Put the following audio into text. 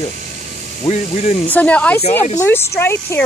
We didn't. So now I see a blue stripe here.